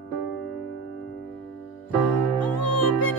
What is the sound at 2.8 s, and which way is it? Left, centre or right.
Music, left.